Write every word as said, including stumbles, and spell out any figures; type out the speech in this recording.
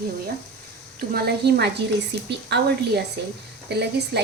घेऊया. तुम्हाला ही माझी रेसिपी आवडली असेल तर लगेच लाईक.